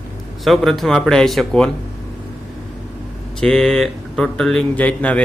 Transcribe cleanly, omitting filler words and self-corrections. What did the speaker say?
સૌ પ્રથમ આપણે આવી છે કોન, જે ટોટલિંગ જાતના.